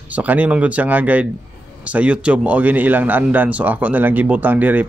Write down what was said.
So kani man gud siya nga guide sa YouTube, mao gini ilang naandan, so ako na lang gibutang diri.